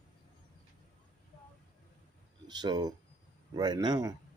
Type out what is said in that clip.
So right now,